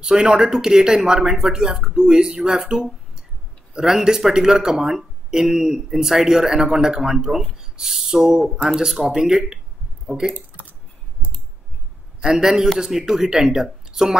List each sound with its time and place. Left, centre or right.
0.0 s speech: centre
12.2 s a man's voice: centre